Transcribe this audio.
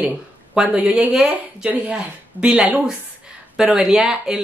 Miren, cuando yo llegué, yo dije, ay, vi la luz, pero venía